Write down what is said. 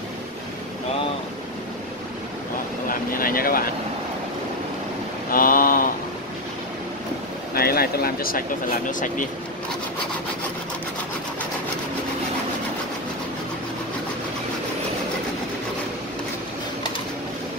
Đó. Đó, tôi làm như này nha các bạn. Đó. Này tôi làm cho sạch, tôi phải làm cho sạch đi.